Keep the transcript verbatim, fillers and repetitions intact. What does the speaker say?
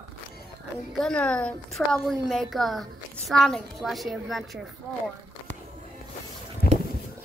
I'm gonna probably make a Sonic Plushie Adventure four.